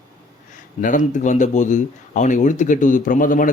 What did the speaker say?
நடனத்துக்கு வந்தபோது அவனை ஒழித்து கட்டுவது பிரமாதமான.